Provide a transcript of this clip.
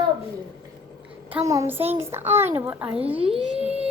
Tamam, seninkisi de aynı bu. Ay.